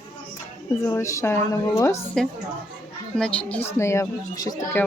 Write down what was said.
Залишаю на волоссі, наче дійсно я щось таке.